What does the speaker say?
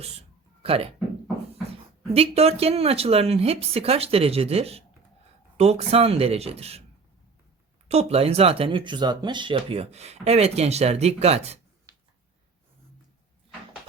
Kare. Dikdörtgenin açılarının hepsi kaç derecedir? 90 derecedir. Toplayın, zaten 360 yapıyor. Evet gençler, dikkat.